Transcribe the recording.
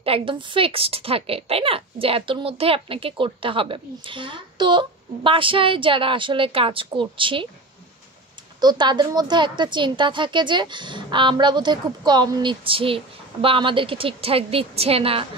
একদম ফিক্সড থাকে, তাই না, যে এতর মধ্যে আপনাকে করতে হবে। তো বাসায় যারা আসলে কাজ করছি, তো তাদের মধ্যে একটা চিন্তা থাকে যে আমরা বোধহয় খুব কম নিচ্ছি বা আমাদেরকে ঠিকঠাক দিচ্ছে না।